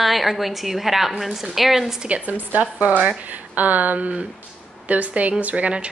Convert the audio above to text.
I are going to head out and run some errands to get some stuff for those things. We're gonna